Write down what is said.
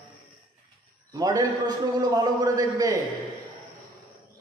Model প্রশ্নগুলো ভালো করে দেখবে।